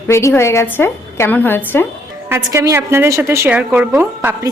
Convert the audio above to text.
Ready হয়ে গেছে। কেমন হয়েছে? আজকে আমি আপনাদের সাথে শেয়ার করব পাপড়ি।